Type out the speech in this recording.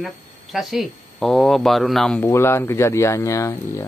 Sasi. Oh, baru 6 bulan kejadiannya. Iya.